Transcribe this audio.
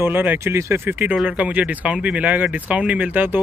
Actually इस पर $50 का मुझे डिस्काउंट भी मिला है। अगर डिस्काउंट नहीं मिलता तो।